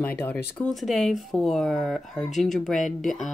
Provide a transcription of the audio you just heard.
My daughter's school today for her gingerbread.